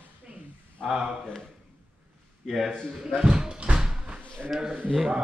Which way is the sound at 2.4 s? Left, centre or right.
Centre.